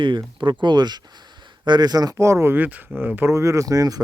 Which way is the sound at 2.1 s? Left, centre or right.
Right.